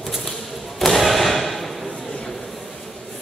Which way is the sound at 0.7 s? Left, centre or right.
Centre.